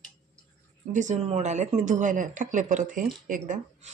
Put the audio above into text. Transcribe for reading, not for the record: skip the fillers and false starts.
भिजून मोड आलेत. मी धुवायला टाकले परत हे एकदा.